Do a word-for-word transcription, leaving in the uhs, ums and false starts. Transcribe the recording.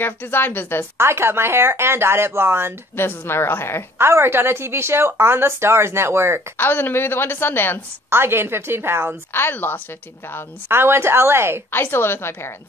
Graphic design business. I cut my hair and dyed it blonde. This is my real hair. I worked on a T V show on the Starz Network. I was in a movie that went to Sundance. I gained fifteen pounds. I lost fifteen pounds. I went to L A. I still live with my parents.